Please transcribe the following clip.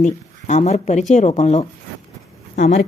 అమర్ పరిచయ రూపంలో. అమర్.